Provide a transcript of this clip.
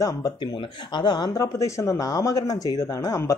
53. അത് ആന്ധ്രാപ്രദേശ് എന്ന നാമകരണം ചെയ്തതാണ്.